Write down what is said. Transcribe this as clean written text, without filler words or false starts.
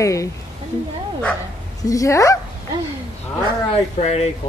Hello. Yeah? All right, Freddie.